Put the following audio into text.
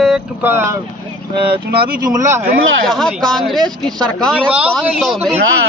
एक चुनावी जुमला है। जहाँ कांग्रेस की सरकार है 500 में।